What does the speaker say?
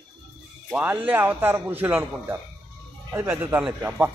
వాళ్ళే అవతార పురుషులు అనుకుంటారు. అది పెద్ద తలనొప్పి. అబ్బా.